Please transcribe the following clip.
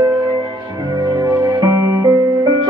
(no speech)